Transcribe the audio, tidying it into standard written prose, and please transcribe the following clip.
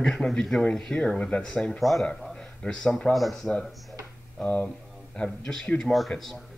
going to be doing here with that same product. There's some products that have just huge markets.